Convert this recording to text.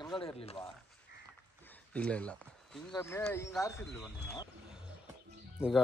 ಕೆಳಗಡೆ ಇರ್ಲಿಲ್ವಾ? ಇಲ್ಲ ಇಲ್ಲ. ಹಿಂಗ ಹಿಂಗ ಆರ್ಸಿರ್ಲಿಲ್ವಾ ನೀನು? ಈಗ.